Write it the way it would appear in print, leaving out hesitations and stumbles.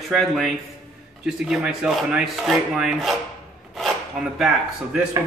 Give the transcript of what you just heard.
Tread length just to give myself a nice straight line on the back. So this will